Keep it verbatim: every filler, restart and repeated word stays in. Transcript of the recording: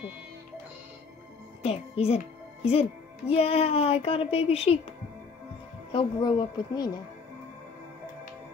There, he's in. He's in. Yeah, I got a baby sheep. He'll grow up with me now.